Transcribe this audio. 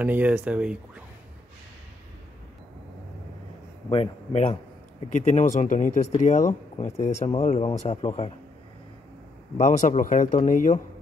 Manilla de este vehículo. Bueno, verán, aquí tenemos un tornillito estriado. Con este desarmador le vamos a aflojar. Vamos a aflojar el tornillo.